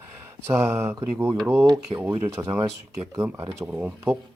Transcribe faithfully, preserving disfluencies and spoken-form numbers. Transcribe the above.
자, 그리고 요렇게 오일을 저장할 수 있게끔 아래쪽으로 원폭.